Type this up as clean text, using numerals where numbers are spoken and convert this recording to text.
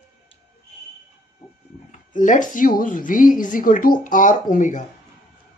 Let's use V is equal to R omega.